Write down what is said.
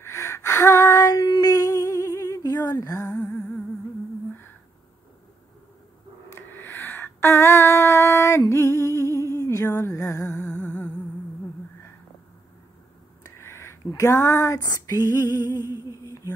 I need your love. I need your love. Godspeed.